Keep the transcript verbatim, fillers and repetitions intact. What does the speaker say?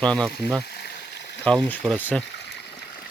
Toprağın altında kalmış burası.